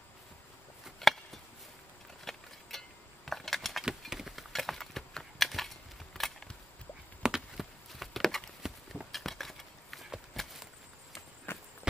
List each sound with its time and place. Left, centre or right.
0.9 s a sound: centre
7.2 s horse: centre
11.5 s walk: left